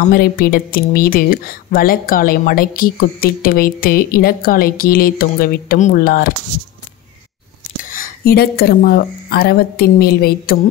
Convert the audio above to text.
தாமரை பீடத்தின் மீது வலக்காலை மடக்கி குத்திட்டு வைத்து இடக்காலை கீழே தொங்கவிட்டும் உள்ளார். இடக்கரம் அரவத்தின் மேல் வைத்தும்.